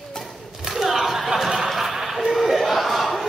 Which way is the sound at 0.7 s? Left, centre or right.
Centre.